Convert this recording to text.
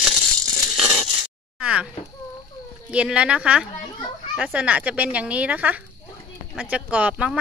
เย็นแล้วนะคะ ลักษณะจะเป็นอย่างนี้นะคะ มันจะกรอบมากๆ